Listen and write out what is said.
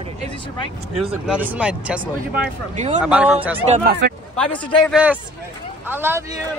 Is this your bike? No, this is my Tesla. Where'd you buy it from? Do you I bought it from Tesla. Bye, Mr. Davis. I love you.